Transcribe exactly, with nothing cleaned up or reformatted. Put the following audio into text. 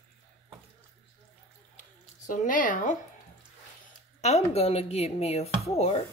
So now I'm gonna get me a fork.